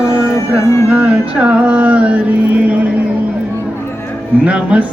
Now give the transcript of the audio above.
బ్రహ్మచారి. నమస్తే.